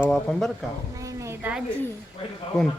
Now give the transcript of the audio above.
आपण बरं का. नाही नाही, दाजी. कोण?